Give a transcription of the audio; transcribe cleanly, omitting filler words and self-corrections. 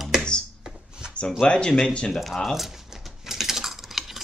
So I'm glad you mentioned it, Harv.